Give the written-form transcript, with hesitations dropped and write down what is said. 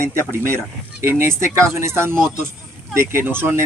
A primera. En este caso, en estas motos, de que no son